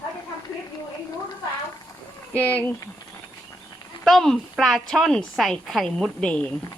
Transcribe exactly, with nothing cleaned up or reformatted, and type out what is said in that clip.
เขาจะทำคลิปอยู่เองรู้หรือเปล่า แกง ต้มปลาช่อนใส่ไข่มดแดง